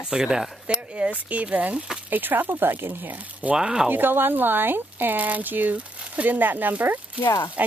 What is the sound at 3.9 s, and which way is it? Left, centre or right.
Speech, right.